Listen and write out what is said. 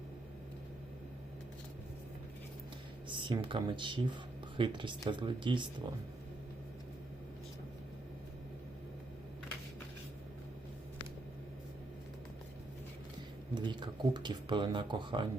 Сімка мечів, хитрість та злодійство. Двійка кубків, пелена кохання.